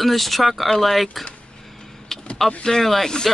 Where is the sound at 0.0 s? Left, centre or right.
Centre.